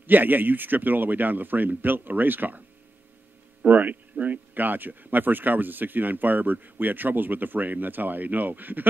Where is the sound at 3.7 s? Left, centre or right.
Right.